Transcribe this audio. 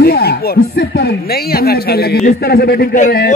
उससे पर नहीं जिस तरह से बैटिंग कर रहे हैं।